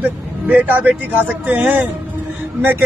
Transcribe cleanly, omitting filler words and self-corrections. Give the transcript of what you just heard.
बेटा बेटी खा सकते हैं। मैं।